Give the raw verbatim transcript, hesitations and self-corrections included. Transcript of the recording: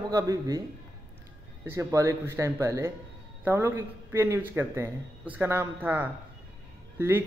कभी भी इसके पहले कुछ टाइम पहले तो हम लोग एक पेन यूज करते हैं, उसका नाम था।